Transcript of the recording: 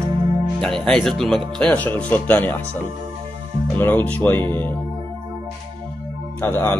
يعني هاي زرت خلينا نشغل صوت ثاني أحسن، انه العود شوي هذا أعلى.